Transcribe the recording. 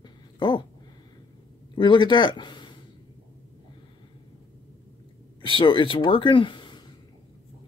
Oh, we look at that. So it's working.